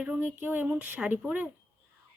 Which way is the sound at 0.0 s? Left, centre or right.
Right.